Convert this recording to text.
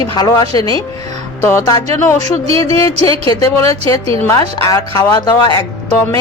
ভালো আসেনি, তো তার জন্য ওষুধ দিয়ে দিয়েছে, খেতে বলেছে 3 মাস। আর খাওয়া দাওয়া একদমই।